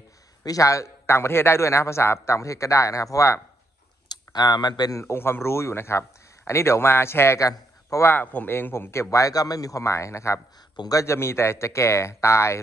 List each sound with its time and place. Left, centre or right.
0.4 s a man's voice: left
4.1 s speech: left
4.9 s a man's voice: left
7.4 s a man's voice: left
8.1 s a man's voice: left
9.1 s a man's voice: left